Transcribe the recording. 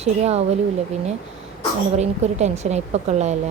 ശരിയാവലുമില്ല. പിന്നെ എന്താ പറയുക, എനിക്കൊരു ടെൻഷനാണ് ഇപ്പൊക്കെ ഉള്ളതല്ലേ.